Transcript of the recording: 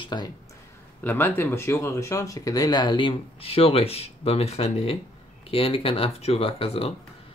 2. למדתם בשיעור הראשון שכדי להעלים שורש במכנה, כי אין לי כאן אף תשובה כזו,